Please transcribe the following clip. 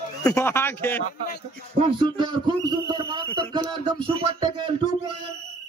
খুব সুন্দর, খুব সুন্দর, মারাত্মক খেলা, একদম super tackle, 2 point.